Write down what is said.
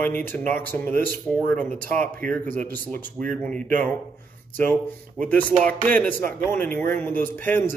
I need to knock some of this forward on the top here because that just looks weird when you don't. So with this locked in, it's not going anywhere, and with those pins,